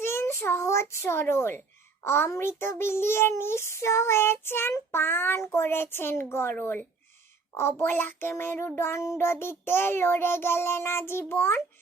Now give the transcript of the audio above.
সহজ সরল, অমৃত বিলিয়ে নিঃস্ব হয়েছেন, পান করেছেন গরল। অবলাকে মেরুদণ্ড দিতে লড়ে গেলেন আজীবন।